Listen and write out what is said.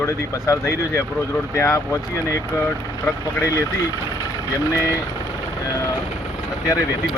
જોડેથી પસાર થઈ રહ્યો છે એપ્રોચ રોડ, ત્યાં પહોંચી અને એક ટ્રક પકડેલી હતી, જેમને અત્યારે રેતી.